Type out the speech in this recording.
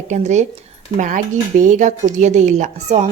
ಯಾಕೆಂದರೆ ಮ್ಯಾಗಿ ಬೇಗ ಕುದಿಯೋದೇ ಇಲ್ಲ. ಸೊ.